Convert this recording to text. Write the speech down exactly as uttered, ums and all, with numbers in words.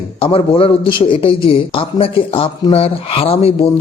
আমার বলার উদ্দেশ্য এটাই যে আপনাকে আপনার হারামি বন্ধু।